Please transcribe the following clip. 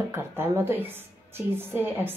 करता है। मैं तो इस चीज़ से।